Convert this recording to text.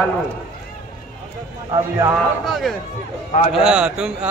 अब यहाँ आ जाए। हाँ, तुम।